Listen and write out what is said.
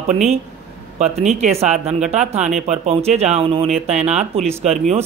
अपनी पत्नी के साथ धनघटा थाने पर पहुंचे, जहां उन्होंने तैनात पुलिसकर्मियों